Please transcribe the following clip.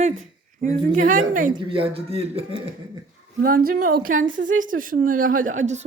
Bizimki handmade. Bunun gibi yancı değil. Lancı mı? O kendisi seçti şunları. Hadi acı.